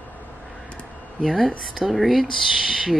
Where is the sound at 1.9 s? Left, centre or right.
Centre.